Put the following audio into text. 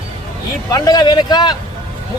ఈ పండుగ వెనుక.